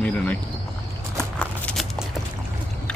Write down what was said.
Miren ahí.